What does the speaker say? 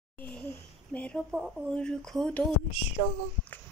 Merhaba arkadaşlar.